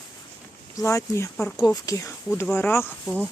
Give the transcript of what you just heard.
Платні парковки у дворах по